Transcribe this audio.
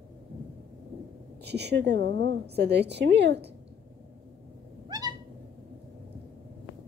چی شده ماما؟ صدای چی میاد؟